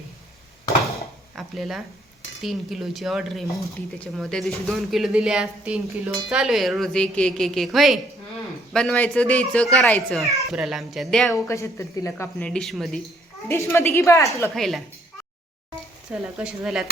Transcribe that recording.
आपल्याला 3 किलोची ऑर्डर आहे मोठी, त्याच्यामुळे त्या दिवशी 2 किलो दिले, आज 3 किलो चालू आहे. रोज एक एक एक एक होय बनवायचं, द्यायचं, करायचं. बरं, आमच्या द्या हो कशात तर तिला कापण्या डिशमध्ये. डिशमध्ये की बाळा तुला खायला. चला, कशा झाल्या?